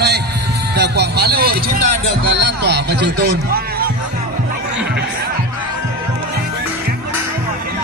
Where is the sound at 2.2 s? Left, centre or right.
Right.